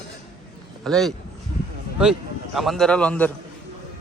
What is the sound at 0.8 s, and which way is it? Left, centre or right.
A man's voice, centre.